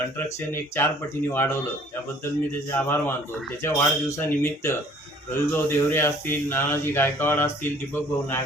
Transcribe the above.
Construction एक 4 पटीने वाढवलं, त्याबद्दल मी त्याचे आभार मानतो. त्याच्या वाढदिवसानिमित्त रविभाऊ देवरे असतील, नानाजी गायकवाड असतील, दीपक भाऊ.